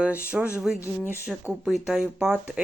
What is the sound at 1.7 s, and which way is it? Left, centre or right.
Speech, centre.